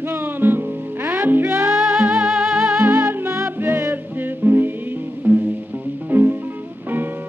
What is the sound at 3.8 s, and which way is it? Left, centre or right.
Music, right.